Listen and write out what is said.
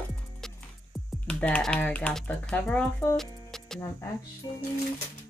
that I got the cover off of. And I'm actually